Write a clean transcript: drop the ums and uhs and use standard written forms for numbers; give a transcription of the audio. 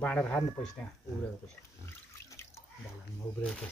बाँडेर खा नि त पैसा त्यहाँ उब्रेको पैसा। ढलानमा उब्रेको पैसा।